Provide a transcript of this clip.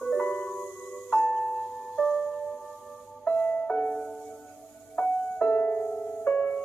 (no speech)